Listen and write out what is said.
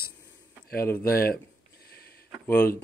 Out of that. Well,